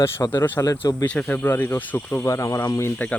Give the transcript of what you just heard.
2017 সালের 24শে ফেব্রুয়ারি রোজ শুক্রবার আমার আম্মু ইন্তেকাল।